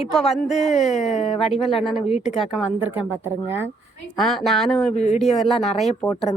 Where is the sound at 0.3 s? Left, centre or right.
Left.